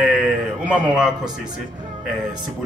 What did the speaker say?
Umama wakho sisi.